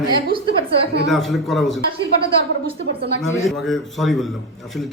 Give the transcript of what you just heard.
হ্যাঁ, বুঝতে পারছো এখন। এটা আসলে করা উচিত। শিল্পাটা দেওয়ার পর বুঝতে পারছো নাকি? আমি তোমাকে সরি বললাম আসলে।